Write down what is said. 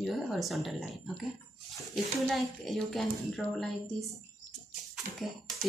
Your horizontal line. Okay, if you like, you can draw like this. Okay.